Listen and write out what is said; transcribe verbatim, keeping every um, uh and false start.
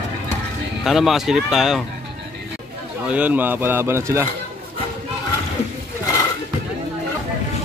Sana makasilip tayo. So yun, mapalaban na sila.